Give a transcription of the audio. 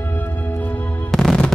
(no speech)